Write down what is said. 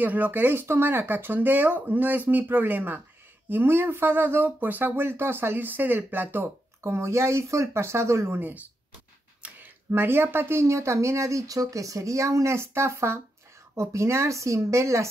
Si os lo queréis tomar a cachondeo, no es mi problema. Y muy enfadado, pues ha vuelto a salirse del plató, como ya hizo el pasado lunes. María Patiño también ha dicho que sería una estafa opinar sin ver la